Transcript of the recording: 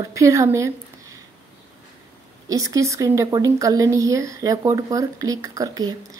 और फिर हमें इसकी स्क्रीन रिकॉर्डिंग कर लेनी है रिकॉर्ड पर क्लिक करके।